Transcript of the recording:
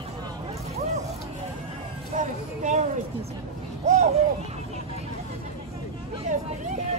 That is scary. Oh.